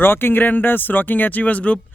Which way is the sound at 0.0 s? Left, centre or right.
Left.